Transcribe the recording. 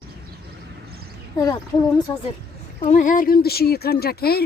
Evet, pulumuz hazır. Ama her gün dışı yıkanacak. Her